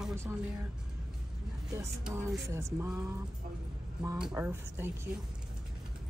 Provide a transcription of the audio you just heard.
On there. This one says Mom, Mom Earth, thank you.